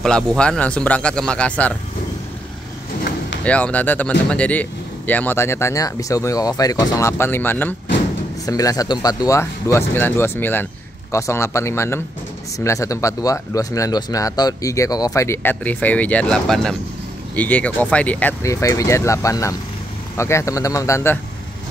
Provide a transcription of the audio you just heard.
Pelabuhan langsung berangkat ke Makassar. Ya Om Tante teman-teman, jadi yang mau tanya-tanya bisa hubungi Koko Fai di 0856 9142 2929, 0856 9142 2929 atau IG Koko Fai di @rifaiwijaya86, IG Koko Fai di @rifaiwijaya86. Oke teman-teman Tante.